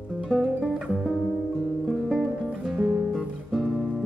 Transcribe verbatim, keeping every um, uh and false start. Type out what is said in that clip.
(no speech)